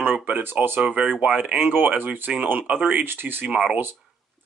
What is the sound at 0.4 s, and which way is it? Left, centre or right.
Speech, right.